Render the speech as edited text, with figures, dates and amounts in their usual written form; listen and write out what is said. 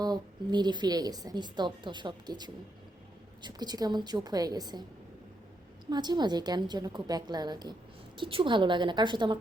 নিড়ে ফিরে গেছে, নিস্তব্ধ সব কিছু, সব কিছু কেমন চুপ হয়ে গেছে। মাঝে মাঝে কেন যেন খুব একলা লাগে, কিচ্ছু ভালো লাগে না, কারোর সাথে আমার।